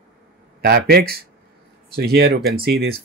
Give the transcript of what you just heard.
Tappx. So here you can see this